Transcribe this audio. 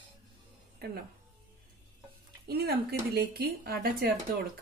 കണ്ടോ? ഇനി നമുക്ക് ഇതിലേക്ക് അട ചേർത്ത് കൊടുക്കാം.